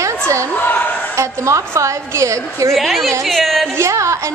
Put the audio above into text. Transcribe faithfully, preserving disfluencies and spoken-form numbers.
Hanson at the Mach five gig here at Yeah, you Beerman's. did. Yeah, and.